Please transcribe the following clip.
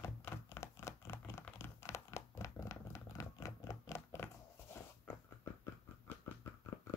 (no speech)